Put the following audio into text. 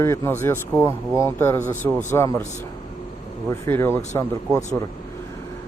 Привіт, на зв'язку. Волонтери ЗСУ Замерз. В ефірі Олександр Коцур.